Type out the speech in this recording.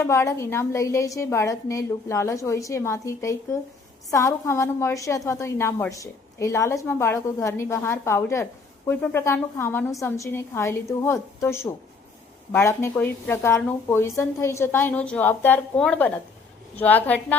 બાળક ઇનામ લઈ લે છે. બાળકને લાલચ હોય છે, એમાંથી કંઈક સારું ખાવાનું મળશે અથવા તો ઇનામ મળશે. એ લાલચમાં બાળકો ઘરની બહાર પાવડર કોઈ પણ પ્રકારનું ખાવાનું સમજીને ખાઈ લીધું હોત તો શું? બાળકને કોઈ પ્રકારનું પોઈઝન થઈ જતા એનો જવાબદાર કોણ બનત? જો આ ઘટના